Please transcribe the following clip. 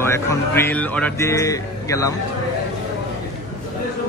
এখন grill order দিয়ে গেলাম।